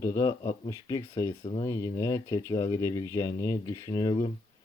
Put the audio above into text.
Burada da 61 sayısının yine tekrar edebileceğini düşünüyorum.